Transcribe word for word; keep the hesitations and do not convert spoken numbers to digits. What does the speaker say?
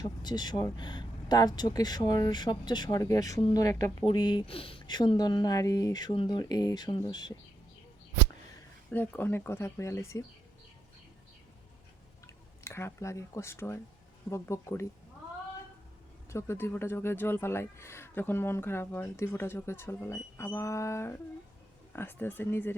সবচেয়ে স্বর তার চোখে স্বর সবচেয়ে স্বর্গের সুন্দর একটা পরী, সুন্দর নারী, সুন্দর এই সুন্দর সে। দেখ, অনেক কথা কইয়া লেছি, খারাপ লাগে, কষ্ট হয়, বক বক করি, চোখে দুই ফোঁটা চোখে জল ফালাই যখন মন খারাপ হয়, দুই ফোঁটা চোখের জল ফালাই, আবার আস্তে আস্তে নিজের।